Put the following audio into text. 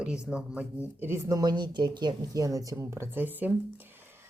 Різноманіття, яке є на цьому процесі.